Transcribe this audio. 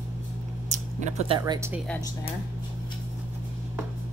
I'm gonna put that right to the edge there.